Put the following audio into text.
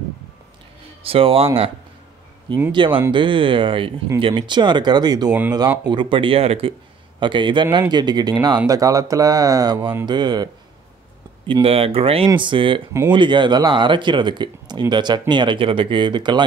So வாங்க, இங்கே வந்து இங்கே மிச்சம் இருக்கிறது இது ஒன்று தான் உருப்படியாக இருக்குது. ஓகே, இது என்னன்னு கேட்டுக்கிட்டிங்கன்னா அந்த காலத்தில் வந்து இந்த கிரெயின்ஸு, மூலிகை இதெல்லாம் அரைக்கிறதுக்கு, இந்த சட்னி அரைக்கிறதுக்கு இதுக்கெல்லாம்.